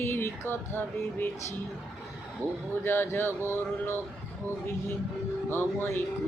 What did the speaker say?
কথা ভেবেছি, বহু যাযাবর লক্ষ্যবিহীন আমায়।